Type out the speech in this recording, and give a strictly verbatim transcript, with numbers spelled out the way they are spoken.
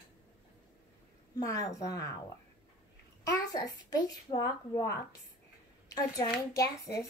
Miles an hour. As a space rock drops, a giant gases.